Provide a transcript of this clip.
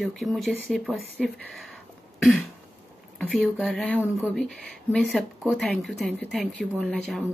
जो कि मुझे सिर्फ और सिर्फ व्यू कर रहे हैं, उनको भी मैं सबको thank you thank you thank you बोलना चाहूँगी।